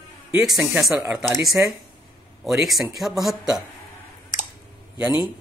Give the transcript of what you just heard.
एक संख्या सर 48 है और एक संख्या 72, यानी।